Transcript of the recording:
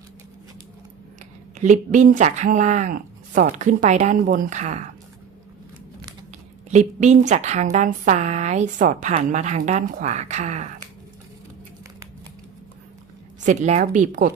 ริบบิ้นจากข้างล่างสอดขึ้นไปด้านบนค่ะ ริบบิ้นจากทางด้านซ้ายสอดผ่านมาทางด้านขวาค่ะ เสร็จแล้วบีบกด